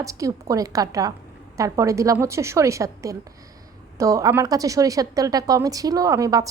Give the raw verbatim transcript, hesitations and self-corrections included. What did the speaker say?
Cube করে কাটা। তারপরে দিলাম হচ্ছে সরিষার তেল। তো আমার কাছে সরিষার তেলটা কমই ছিল, আমি বাচ্চা।